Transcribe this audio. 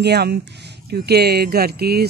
हम, क्योंकि घर की।